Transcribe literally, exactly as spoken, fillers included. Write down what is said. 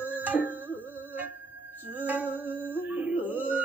つ。